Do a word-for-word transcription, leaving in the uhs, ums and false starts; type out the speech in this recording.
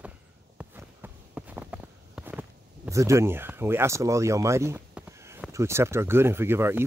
the dunya. And we ask Allah the Almighty to accept our good and forgive our evil.